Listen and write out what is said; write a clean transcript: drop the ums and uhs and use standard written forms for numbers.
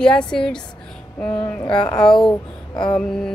Chia ସିଡ଼୍ସ ଆଉ।